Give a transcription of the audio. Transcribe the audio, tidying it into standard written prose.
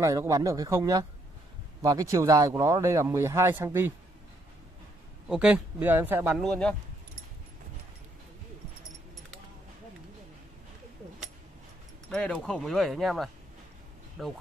Này nó có bắn được hay không nhá. Và cái chiều dài của nó đây là 12 cm. Ok, bây giờ em sẽ bắn luôn nhá. Đây là đầu khẩu 17 anh em này. Đầu.